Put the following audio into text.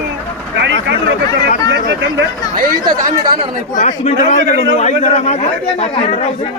गाडी काढू नको जरा, तू दम धर. आहे इथंच, आम्ही जाणार नाही पुढे. 5 मिनिटं राहू दे गणू, ऐक जरा माझं. 5 मिनिटं राहू दे.